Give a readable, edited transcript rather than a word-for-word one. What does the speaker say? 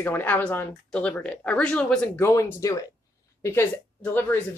Ago and Amazon delivered it. I originally wasn't going to do it because delivery is a